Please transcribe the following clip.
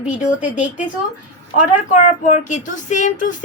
ভিডিওতে দেখতেছো, অর্ডার করার পর কিন্তু সেম টু।